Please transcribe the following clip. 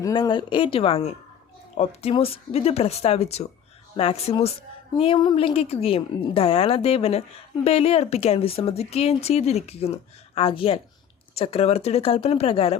പീഡനങ്ങൾ ഏറ്റുവാങ്ങി. ഒപ്റ്റിമുസ് വിധി പ്രസ്താവിച്ചു. മാക്സിമുസ് നിയമം ലംഘിക്കുകയും ഡയാന ദേവന് ബലിയർപ്പിക്കാൻ വിസമ്മതിക്കുകയും ചെയ്തിരിക്കുന്നു. ആകയാൽ ചക്രവർത്തിയുടെ കൽപ്പന പ്രകാരം.